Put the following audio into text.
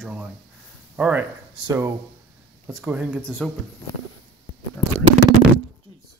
Drawing. All right, so let's go ahead and get this open. All right. Jeez.